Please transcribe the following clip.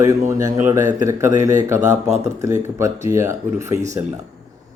പറയുന്നു, ഞങ്ങളുടെ തിരക്കഥയിലെ കഥാപാത്രത്തിലേക്ക് പറ്റിയ ഒരു ഫേസ് അല്ല.